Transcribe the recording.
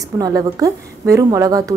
Spoon அளவுக்கு வெறும் மிளகாத்தூள்.